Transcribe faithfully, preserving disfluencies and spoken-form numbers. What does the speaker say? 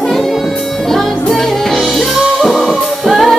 'Cause there's nobody.